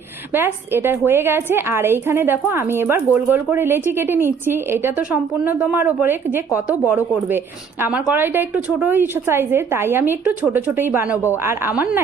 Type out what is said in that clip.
ব্যাস, এটা হয়ে গেছে। আর এইখানে দেখো আমি এবার গোল গোল করে লেচি কেটে নিচ্ছি। এটা তো সম্পূর্ণ তোমার ওপরে যে কত বড় করবে। আমার কড়াইটা একটু ছোটোই সাইজের, তাই আমি একটু ছোট ছোটোই বানাবো। আর আমার না